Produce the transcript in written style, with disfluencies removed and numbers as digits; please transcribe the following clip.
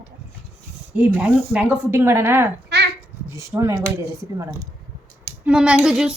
ಈ mango pudding ಮಾಡೋಣ. ಎಷ್ಟೊಂದು ಮ್ಯಾಂಗೋ ಇದೆ, ರೆಸಿಪಿ ಮಾಡೋಣ. Mango juice.